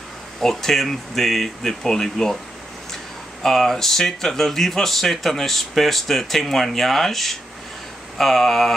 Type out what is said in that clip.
Au thème des polyglottes. Le livre, c'est une espèce de témoignage.